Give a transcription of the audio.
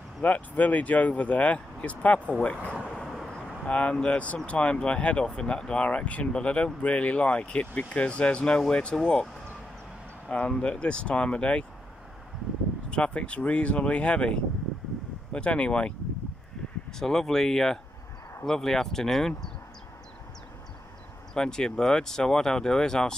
That village over there is Papplewick, and sometimes I head off in that direction, but I don't really like it because there's nowhere to walk, and at this time of day the traffic's reasonably heavy. But anyway, it's a lovely, lovely afternoon, plenty of birds. So what I'll do is I'll